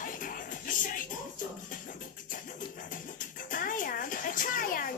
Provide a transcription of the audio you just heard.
I am a triangle.